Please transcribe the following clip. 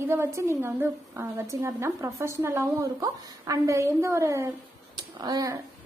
இதை வச்சு நீங்கள் வந்து வச்சிங்க அப்படின்னா ப்ரொஃபஷ்னலாகவும் இருக்கும். அண்டு எந்த ஒரு